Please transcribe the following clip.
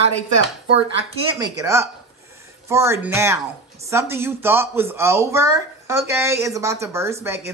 How they felt. For I can't make it up. For now, something you thought was over, okay, is about to burst back.